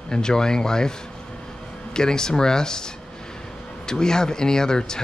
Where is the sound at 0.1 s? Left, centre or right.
Centre.